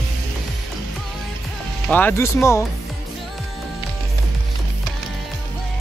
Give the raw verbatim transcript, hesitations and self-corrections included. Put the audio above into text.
Ah, doucement, hein.